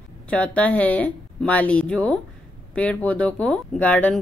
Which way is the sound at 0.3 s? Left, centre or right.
Centre.